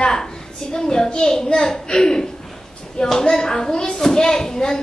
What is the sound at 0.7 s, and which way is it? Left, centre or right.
Speech, left.